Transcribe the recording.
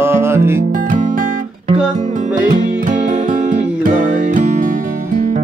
更美麗。